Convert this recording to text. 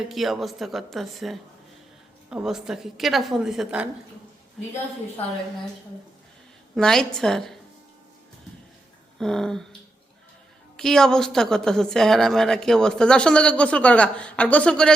কি অবস্থা করতেছে, অবস্থা কি? কেডা ফোন দিছে তার? Night sir. হ্যাঁ, কি অবস্থা করতেছে, চেহারা মেহারা কি অবস্থা? যা সুন্দর করে গোসল করগা, আর গোসল করে।